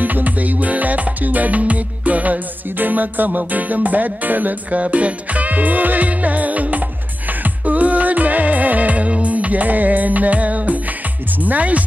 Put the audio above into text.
Even they will have to admit, 'cause see them a come up with them bad color carpet. Ooh, now, yeah, now. It's nice.